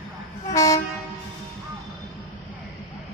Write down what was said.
(no speech)